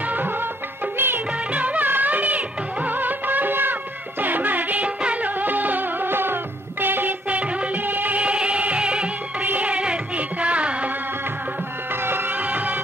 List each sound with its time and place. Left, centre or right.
0.9 s music: right
1.5 s music: right
7.2 s music: right
11.9 s music: right